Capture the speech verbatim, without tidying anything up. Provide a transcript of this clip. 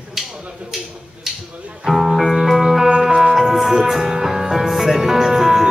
À vous autres, hommes faibles et merveilleux.